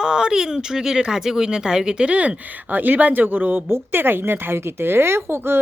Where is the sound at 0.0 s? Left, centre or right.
Centre.